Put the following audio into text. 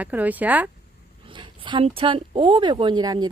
크로시아 3,500원이랍니다.